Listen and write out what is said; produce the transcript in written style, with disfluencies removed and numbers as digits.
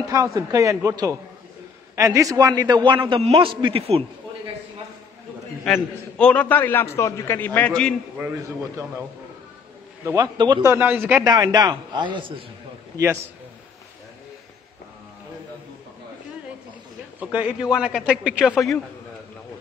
Thousand Cave and Grotto. And this one is the one of the most beautiful. And oh, not that limestone, you can imagine. Where is the water now? The what? The water now is get down and down. Ah, yes. Okay. Yes. Okay, if you want, I can take picture for you.